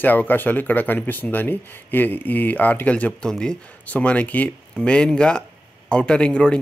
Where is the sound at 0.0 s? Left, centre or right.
Left.